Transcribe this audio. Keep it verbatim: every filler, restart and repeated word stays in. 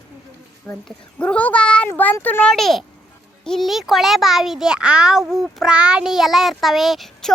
ಬಂತು ಗೃಹಗಾನ್ ಬಂತು ನೋಡಿ. ಇಲ್ಲಿ ಕೊಳೆ ಬಾವಿ ಇದೆ. ಹಾವು ಪ್ರಾಣಿ ಎಲ್ಲ ಇರ್ತವೆ.